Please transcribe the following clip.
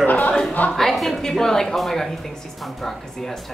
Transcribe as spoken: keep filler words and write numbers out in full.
I think people are like, oh my god, he thinks he's punk rock because he has